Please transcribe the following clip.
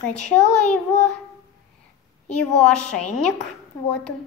Сначала его ошейник, вот он.